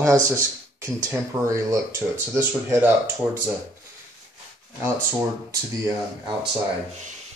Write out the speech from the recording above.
Has this contemporary look to it. So this would head out towards the outside to the outside.